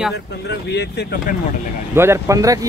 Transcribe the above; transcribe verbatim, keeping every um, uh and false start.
पंद्रह we x top end model है गाड़ी। दो हज़ार पंद्रह की।